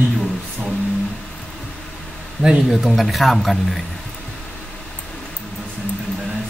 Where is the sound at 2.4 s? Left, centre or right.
Left.